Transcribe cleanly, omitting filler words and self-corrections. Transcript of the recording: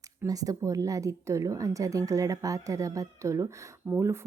ಮಸ್ತ್ ಪೊರ್ಲಾದಿತ್ತೊಲು. ಅಂಚಾದ್ ಎಂಕ್ಲೆಡ ಪಾತೆರ ಬತ್ತೊಲು ಮೂಲು.